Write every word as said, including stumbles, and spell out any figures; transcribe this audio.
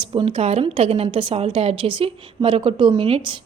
Spoon కారం, తగినంత salt add చేసి మరొక టూ మినిట్స్.